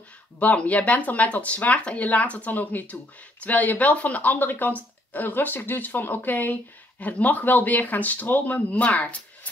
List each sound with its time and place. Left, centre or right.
0.4 s speech: left